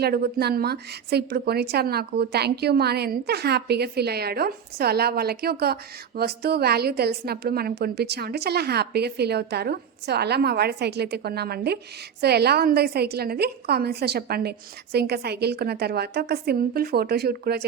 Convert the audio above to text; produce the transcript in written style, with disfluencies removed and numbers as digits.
అడుగుతున్నాను మా, సో ఇప్పుడు కొనిచ్చారు నాకు, thank you మా అని ఎంత హ్యాపీగా ఫీల్ అయ్యాడో. సో అలా వాళ్ళకి ఒక వస్తువు వాల్యూ తెలిసినప్పుడు మనం కొనిపించామంటే చాలా హ్యాపీగా ఫీల్ అవుతారు. సో అలా మా వాడి సైకిల్ అయితే కొన్నామండి. సో ఎలా ఉందో ఈ సైకిల్ అనేది కామెంట్స్లో చెప్పండి. సో ఇంకా సైకిల్ కొన్న తర్వాత ఒక సింపుల్ ఫోటోషూట్ కూడా.